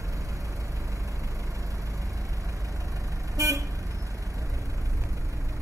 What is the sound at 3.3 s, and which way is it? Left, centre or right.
Vehicle, right.